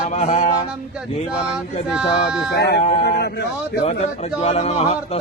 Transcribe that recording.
జీవనం చ దిశో దిశ. జ్యోతి ప్రజ్వలన.